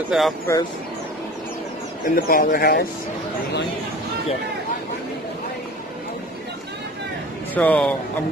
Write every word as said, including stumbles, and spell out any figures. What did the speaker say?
The office. In the Bother House. Yeah. So I'm.